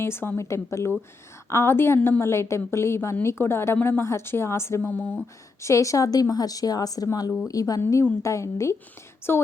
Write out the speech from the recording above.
స్వామి temple, ఆది Annamalai temple, ఇవన్నీ కూడా రమణ మహర్షి ఆశ్రమము, శేషాద్రి మహర్షి ఆశ్రమాలు ఇవన్నీ ఉంటాయండి. సో.